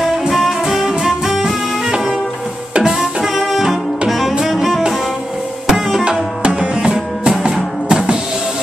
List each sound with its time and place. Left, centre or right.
0.0 s music: centre
5.7 s tabla: centre
6.0 s music: centre